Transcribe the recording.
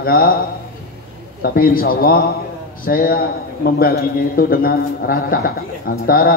Tapi insya Allah saya membaginya itu dengan rata antara.